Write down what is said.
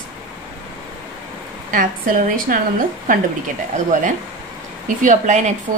Acceleration ആണ് നമ്മൾ കണ്ടുപിടിക്കേണ്ടത്. അതുപോലെ if you apply net force.